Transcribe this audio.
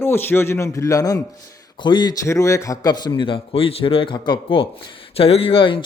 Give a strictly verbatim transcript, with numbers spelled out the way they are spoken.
새로 지어지는 빌라는 거의 제로에 가깝습니다. 거의 제로에 가깝고, 자, 여기가.